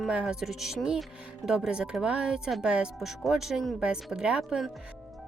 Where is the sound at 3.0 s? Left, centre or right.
Centre.